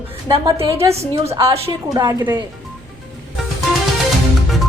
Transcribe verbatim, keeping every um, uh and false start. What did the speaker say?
ನಮ್ಮ ತೇಜಸ್ ನ್ಯೂಸ್ ಆಶಯ ಕೂಡ ಆಗಿದೆ.